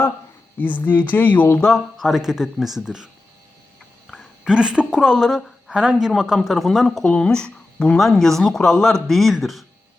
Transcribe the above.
izleyeceği yolda hareket etmesidir. Dürüstlük kuralları herhangi bir makam tarafından konulmuş bulunan yazılı kurallar değildir.